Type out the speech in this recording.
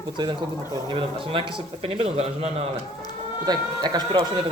Bo co jeden kogut, no to nie będą, znaczy na jakieś sobie nie będą zależne, no ale tutaj jakaś kura osiągnie, to.